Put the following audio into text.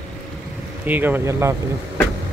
ठीक है भाई, अल्लाह हाफिज़।